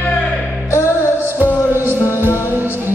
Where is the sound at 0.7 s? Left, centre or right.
Left.